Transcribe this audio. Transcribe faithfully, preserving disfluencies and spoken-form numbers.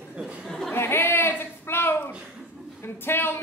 The heads explode and tell